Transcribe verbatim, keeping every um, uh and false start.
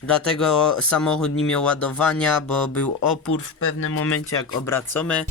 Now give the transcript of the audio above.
Dlatego samochód nie miał ładowania, bo był opór w pewnym momencie, jak obracamy.